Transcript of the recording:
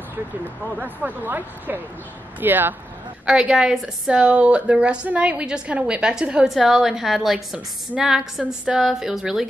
Oh, that's why the lights changed. Yeah. All right, guys, so the rest of the night we just kind of went back to the hotel and had like some snacks and stuff. It was really